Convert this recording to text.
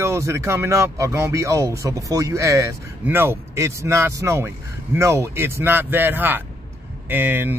That are coming up are gonna be old. So before you ask, no, it's not snowing. No, it's not that hot. And